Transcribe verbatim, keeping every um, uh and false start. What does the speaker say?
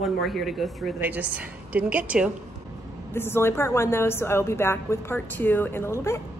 One more here to go through that I just didn't get to. This is only part one though, so I will be back with part two in a little bit.